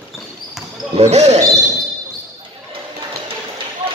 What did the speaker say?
Loberes.